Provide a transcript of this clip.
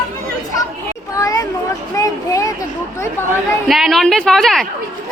পাওয়া যায়, non veg veg দুটোই পাওয়া যায়। না, নন ভেজ পাওয়া যায়।